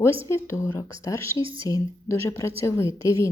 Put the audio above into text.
Ось вівторок, старший син, дуже працьовитий він.